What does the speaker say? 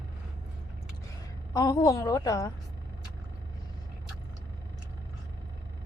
อ๋อห่วงรถเหรอ?